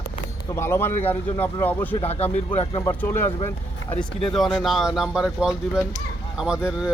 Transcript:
তো ভালো মানের গাড়ির জন্য আপনারা অবশ্যই ঢাকা মিরপুর 1 নম্বর চলে আসবেন, আর স্ক্রিনে দেওয়া নাম্বারে কল দিবেন। আমাদের।